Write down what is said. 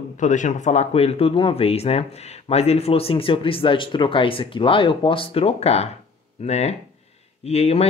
Tô deixando pra falar com ele tudo uma vez, né? Mas ele falou assim que se eu precisar de trocar isso aqui lá, eu posso trocar, né? E aí, mas